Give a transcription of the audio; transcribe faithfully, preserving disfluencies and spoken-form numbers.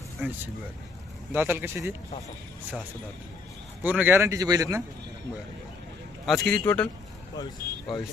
ऐंशी. बरं, दाताला कशी ती? सहा सहा दात. पूर्ण गॅरंटीची बैल आहेत ना? बरं बरं. आज किती टोटल? बावीस. बावीस.